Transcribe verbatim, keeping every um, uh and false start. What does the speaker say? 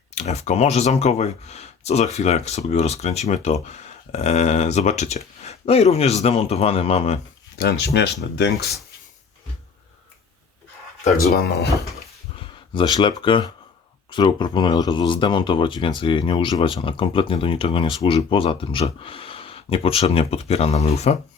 w komorze zamkowej, co za chwilę, jak sobie go rozkręcimy, to e, zobaczycie. No i również zdemontowany mamy ten śmieszny dynks, tak zwaną zaślepkę, którą proponuję od razu zdemontować i więcej jej nie używać. Ona kompletnie do niczego nie służy, poza tym, że niepotrzebnie podpiera nam lufę.